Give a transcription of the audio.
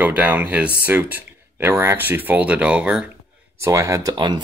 Go down his suit. They were actually folded over, so I had to